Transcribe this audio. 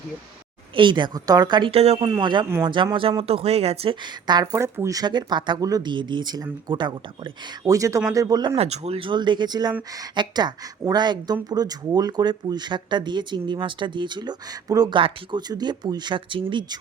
এই দেখো তরকারিটা যখন মজা মজা মজা মতো হয়ে গেছে, তারপরে পুঁই শাকের পাতাগুলো দিয়ে দিয়েছিলাম গোটা গোটা করে। ওই যে তোমাদের বললাম না ঝোল ঝোল দেখেছিলাম একটা, ওরা একদম পুরো ঝোল করে পুঁই শাকটা দিয়ে চিংড়ি মাছটা দিয়েছিল, পুরো গাঠি কচু দিয়ে পুঁই শাক চিংড়ির।